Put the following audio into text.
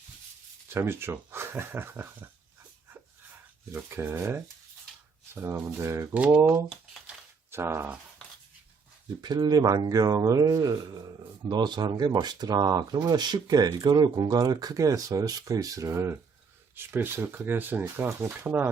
재밌죠? 이렇게 사용하면 되고, 자, 이 필름 안경을 넣어서 하는 게 멋있더라. 그러면 쉽게 이거를 공간을 크게 했어요. 스페이스를 크게 했으니까 그냥 편하게.